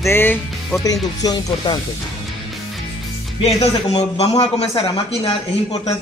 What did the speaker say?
De otra inducción importante. Bien, entonces como vamos a comenzar a maquinar, es importante.